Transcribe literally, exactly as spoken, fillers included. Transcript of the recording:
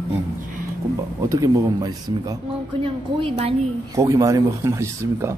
응. 볶음밥 어떻게 먹으면 맛있습니까? 어, 그냥 고기 많이. 고기 많이 먹으면 맛있습니까?